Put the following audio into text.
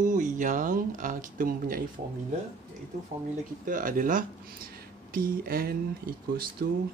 Yang kita mempunyai formula, iaitu formula kita adalah Tn equals to